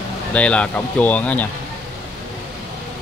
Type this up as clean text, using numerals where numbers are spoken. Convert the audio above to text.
Đây là cổng chùa nha.